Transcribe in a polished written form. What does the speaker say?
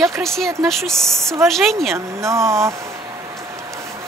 Я к России отношусь с уважением, но.